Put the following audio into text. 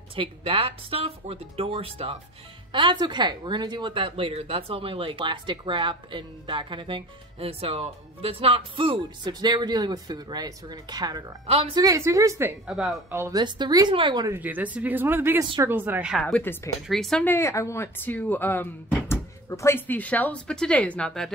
Take that stuff or the door stuff. And that's okay. We're gonna deal with that later. That's all my like plastic wrap and that kind of thing. And so that's not food. So today we're dealing with food, right? So we're gonna categorize. So here's the thing about all of this. The reason why I wanted to do this is because one of the biggest struggles that I have with this pantry, someday I want to replace these shelves, but today is not that day.